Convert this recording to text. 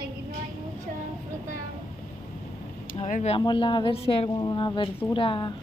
Aquí no hay mucha fruta. A ver, veámosla, a ver si hay alguna verdura.